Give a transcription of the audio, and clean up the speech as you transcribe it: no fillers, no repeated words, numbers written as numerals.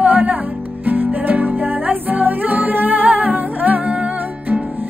Volar, pero ya la hizo llorar.